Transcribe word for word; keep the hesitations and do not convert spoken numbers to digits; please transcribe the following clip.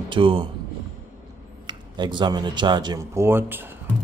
To examine the charging port.